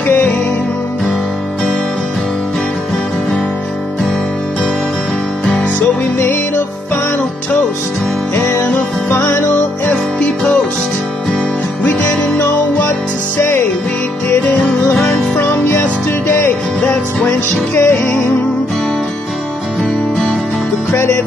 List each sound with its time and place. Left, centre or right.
0.0 s music: left
8.5 s music: left
11.8 s music: left
13.4 s music: left
14.4 s music: left
15.3 s music: left
20.9 s music: left